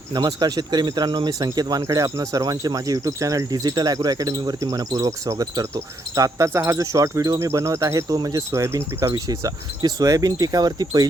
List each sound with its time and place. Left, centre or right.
0.1 s speech: right
6.9 s speech: right